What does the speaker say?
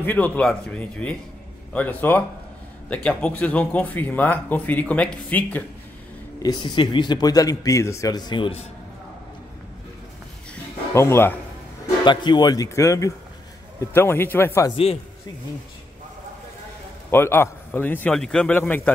Vira o outro lado aqui pra gente ver. Olha só. Daqui a pouco vocês vão conferir como é que fica esse serviço depois da limpeza, senhoras e senhores. Vamos lá. Tá aqui o óleo de câmbio. Então a gente vai fazer o seguinte. Olha, ó, falando isso em óleo de câmbio, olha como é que tá.